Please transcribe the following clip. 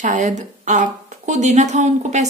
शायद आपको देना था उनको पैसा।